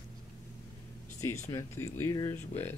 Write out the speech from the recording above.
Steve Smith, lead leaders with